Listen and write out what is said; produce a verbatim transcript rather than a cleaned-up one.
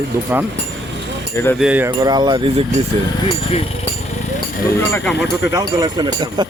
দোকান, এটা দিয়ে ইয়া করে আল্লাহ রিজিক দিছে। কাম হযরত দাউদ আলাইহিস সালামের কাম।